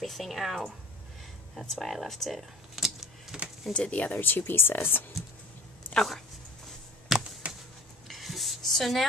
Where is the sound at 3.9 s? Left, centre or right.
Left.